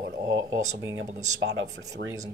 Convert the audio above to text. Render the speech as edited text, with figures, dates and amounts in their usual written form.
But also being able to spot up for threes and